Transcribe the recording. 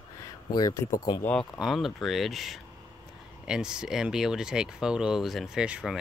where people can walk on the bridge and be able to take photos and fish from